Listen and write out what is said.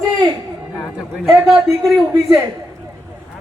એક આ દીકરી ઊભી છે.